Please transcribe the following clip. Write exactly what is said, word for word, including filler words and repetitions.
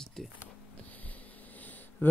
T.